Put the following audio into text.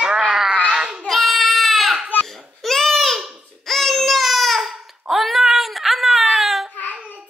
Nee! Anne! Oh nein, Anna!